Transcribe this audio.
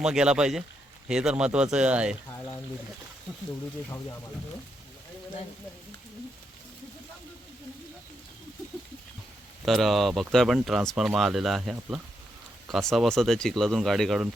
मग गेला पाहिजे, हे तर महत्त्वाचं आहे. खायला आणली ती. तेवढी ते खाऊ दे आम्हाला. तर बघतोय आपण, ट्रान्सफॉर्मर आलेला आहे आपला. कसा बसा त्या चिखलातून गाडी काढून.